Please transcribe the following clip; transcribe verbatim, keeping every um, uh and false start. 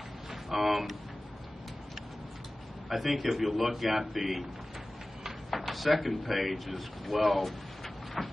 Um, I think if you look at the second page as well,